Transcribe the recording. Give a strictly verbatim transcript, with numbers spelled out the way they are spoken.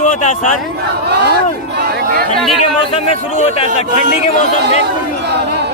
होता है सर, ठंडी के मौसम में शुरू होता है सर, ठंडी के मौसम में।